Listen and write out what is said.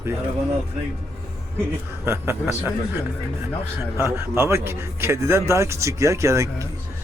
Arabanın altına gidiyor. Burası benim diyor. Ne yapsın hayvan? Ama kediden daha küçük ya. Yani.